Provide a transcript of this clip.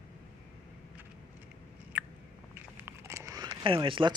Anyways, let's